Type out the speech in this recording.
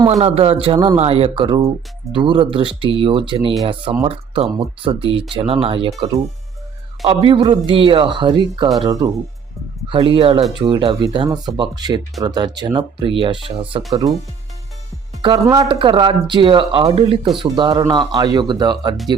ಮನದ ಜನನಾಯಕರು, ದೂರದೃಷ್ಟಿ ಯೋಜನೆಯ ಸಮರ್ಥ ಮುತ್ಸದಿ ಜನನಾಯಕರು, ಅಭಿವೃದ್ಧಿಯ ಹರಿಕಾರರು, ಹಳಿಯಾಳ ಜೋಯಿಡಾ ವಿಧಾನಸಭಾ ಕ್ಷೇತ್ರದ ಜನಪ್ರಿಯ ಶಾಸಕರು, ಕರ್ನಾಟಕ ರಾಜ್ಯ ಆಡಳಿತ ಸುಧಾರಣಾ ಆಯೋಗದ.